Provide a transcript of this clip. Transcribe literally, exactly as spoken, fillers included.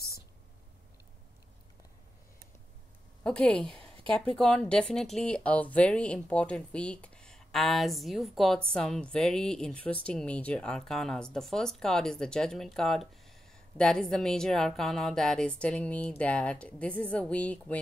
Okay, Capricorn, definitely a very important week as you've got some very interesting major arcanas. The first card is the Judgment card. That is the major arcana that is telling me that this is a week when